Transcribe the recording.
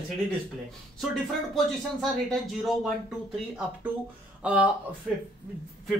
LCD display. So different positions are written 0, 1, 2, 3 up to 50.